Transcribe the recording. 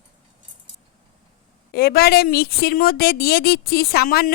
এবারে মিক্সির মধ্যে দিয়ে দিচ্ছি সামান্য।